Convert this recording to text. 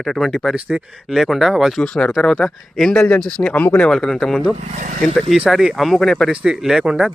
పరిస్థితి లేకుండా వాళ్ళు చూస్తున్నారు. తర్వాత ఇండల్జెన్సెస్ని అమ్ముకునే వాళ్ళు కదా ఇంతకుముందు, ఈసారి అమ్ముకునే పరిస్థితి లేకుండా.